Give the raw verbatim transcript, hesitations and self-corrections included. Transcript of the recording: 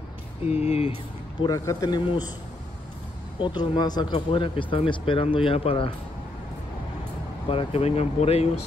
Y por acá tenemos otros más acá afuera que están esperando ya para, para que vengan por ellos.